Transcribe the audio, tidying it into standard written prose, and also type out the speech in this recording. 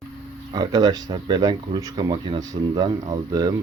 Arkadaşlar, Belen kuluçka makinesinden aldığım